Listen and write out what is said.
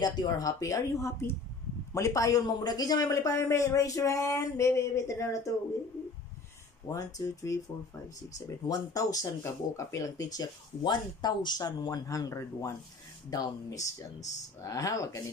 That you are happy. Are you happy? Malipayon mo muna. Kinsa may malipayon, may raise your hand. Baby, baby, tanaw na to. 1, 2, 3, 4, 5, 6, 7. 1,000 ka buok apil ang teacher. 1,101 Dalmatians. Ah, wag.